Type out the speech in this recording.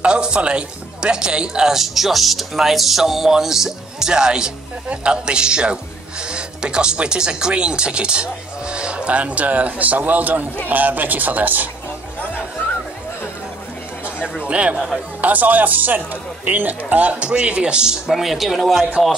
Hopefully, Becky has just made someone's day at this show, because it is a green ticket. And so well done, Becky, for that. Now, as I have said in previous, when we have given away cars.